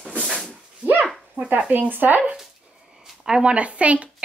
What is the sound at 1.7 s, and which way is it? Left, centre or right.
Speech, right.